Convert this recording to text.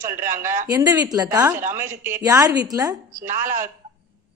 சொல்றாங்க. எந்த வீட்டுலக்கா? ரமேஷ். யார் வீட்டுல? நாலாவது.